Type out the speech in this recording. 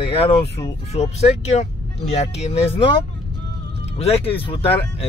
Entregaron su obsequio, y a quienes no, pues hay que disfrutar.